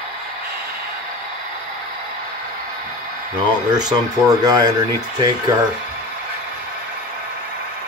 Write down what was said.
No, there's some poor guy underneath the tank car.